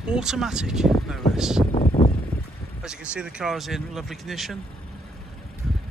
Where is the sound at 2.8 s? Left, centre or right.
Centre.